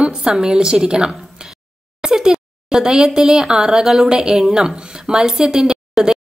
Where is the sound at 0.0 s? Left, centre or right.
Centre.